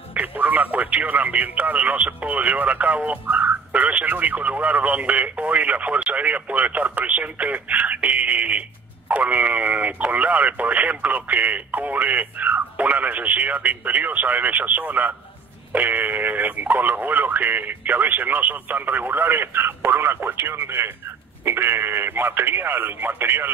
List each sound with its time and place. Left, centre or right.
0.1 s speech: right